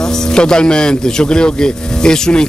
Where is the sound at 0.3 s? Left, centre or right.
Centre.